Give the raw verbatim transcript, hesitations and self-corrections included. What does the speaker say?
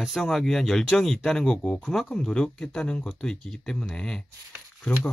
달성하기 위한 열정이 있다는 거고 그만큼 노력했다는 것도 있기 때문에 그런 것.